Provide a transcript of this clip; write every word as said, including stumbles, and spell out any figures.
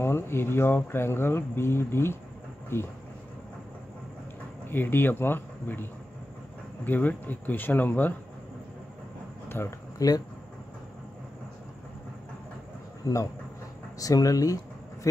On area of triangle B D E, A D upon B D. Give it equation number third. Clear? Now similarly.